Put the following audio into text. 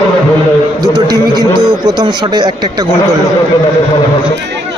দুটো টিমই কিন্তু প্রথম শটে একটা একটা গোল করলো।